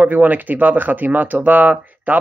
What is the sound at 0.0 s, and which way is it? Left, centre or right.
Speech, right.